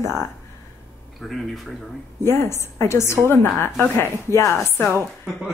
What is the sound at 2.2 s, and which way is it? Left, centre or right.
A woman's voice, left.